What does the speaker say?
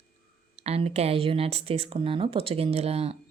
And cashew nuts తీసుకున్నాను, పుచ్చగింజల.